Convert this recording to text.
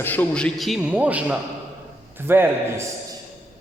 Що в житті можна твердість.